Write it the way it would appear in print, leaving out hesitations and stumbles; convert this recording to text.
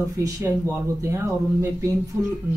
और fascia involve होते हैं और उनमें पेनफुल।